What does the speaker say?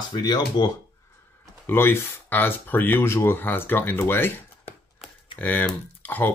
Video, but life as per usual has got in the way. Hope.